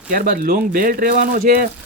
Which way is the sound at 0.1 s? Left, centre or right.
Right.